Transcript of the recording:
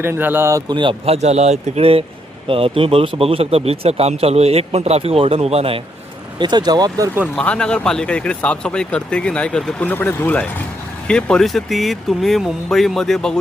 Accident झाला, कोणी अपघात झाला तिकडे. तुम्ही बघू शकता, ब्रिजचं काम चालू आहे, एक पण ट्रॅफिक वॉर्डन उभा नाही. याचा जबाबदार कोण? महानगरपालिका इकडे साफसफाई करते की नाही करते? पूर्णपणे धूल आहे. ही परिस्थिती तुम्ही मुंबईमध्ये बघू.